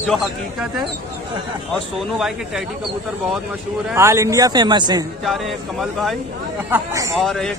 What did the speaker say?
जो हकीकत है। और सोनू भाई के टैडी कबूतर बहुत मशहूर है, all India famous हैं। बेचारे एक कमल भाई और एक।